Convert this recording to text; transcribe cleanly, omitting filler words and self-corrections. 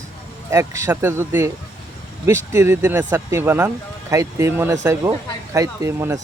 একসাথে যদি বৃষ্টির দিনে চাটনি বানান, খাইতেই মনে চাইবো, খাইতেই মনে।